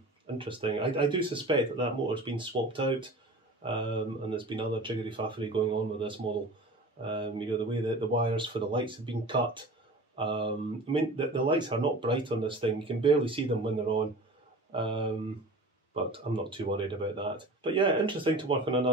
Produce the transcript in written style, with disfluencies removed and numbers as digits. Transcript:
Interesting. I do suspect that that motor's been swapped out, and there's been other jiggery faffery going on with this model. You know, the way that the wires for the lights have been cut. I mean, the lights are not bright on this thing. You can barely see them when they're on. But I'm not too worried about that. But yeah, interesting to work on another.